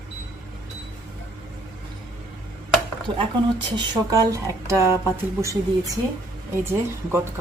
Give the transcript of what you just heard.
তো এখন হচ্ছে সকাল, একটা পাতিল বসিয়ে দিয়েছি। এই যে গতকাল।